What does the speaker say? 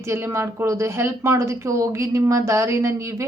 ರೀತಿಯಲ್ಲಿ ಮಾಡ್ಕೊಳ್ಳೋದು, ಹೆಲ್ಪ್ ಮಾಡೋದಕ್ಕೆ ಹೋಗಿ ನಿಮ್ಮ ದಾರಿನ ನೀವೇ.